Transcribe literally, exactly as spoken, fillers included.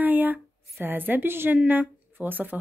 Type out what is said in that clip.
فاز بالجنة. فوصفه.